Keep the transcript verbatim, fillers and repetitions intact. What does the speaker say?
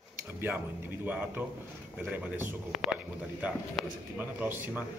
Abbiamo individuato, vedremo adesso con quali modalità dalla settimana prossima,